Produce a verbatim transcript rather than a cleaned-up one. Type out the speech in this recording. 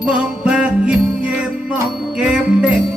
มองปากยิ้มแย้มมองแก้มแดง.